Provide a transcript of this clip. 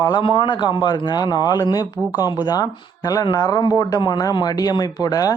பலமான காம்பாக இருக்குங்க. நாலுமே பூ காம்பு தான். நல்ல நரம்போட்டமான மடி அமைப்போட.